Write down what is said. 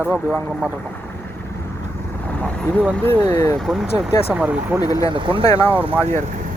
ரூபா அப்படி வாங்குற மாதிரி இருக்கும். ஆமாம், இது வந்து கொஞ்சம் வித்தியாசமாக இருக்குது கோழிகள்லேயே. அந்த கொண்டையெல்லாம் ஒரு மாதிரியாக இருக்குது.